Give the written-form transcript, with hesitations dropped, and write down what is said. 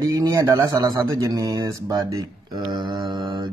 Ini adalah salah satu jenis badik.